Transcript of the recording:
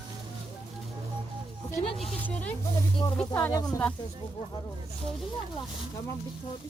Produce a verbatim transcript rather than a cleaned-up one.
Senin iki çörek. Bir tane bundan. Bu buhar olur. Koydum abla. Tamam, bir torba.